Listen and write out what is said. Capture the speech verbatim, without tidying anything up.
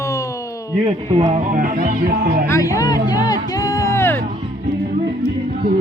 ยืดตัวออกมาครับยืดตัว เอายืดยืดยืด